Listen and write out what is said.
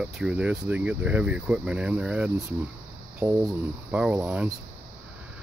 Up through there so they can get their heavy equipment in. They're adding some poles and power lines.